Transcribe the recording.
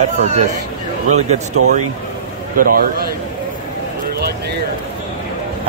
For this really good story, good art.